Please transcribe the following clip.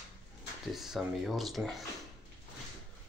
Здесь замерзли.